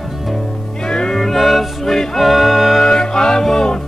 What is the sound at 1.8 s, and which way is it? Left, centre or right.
Music, centre.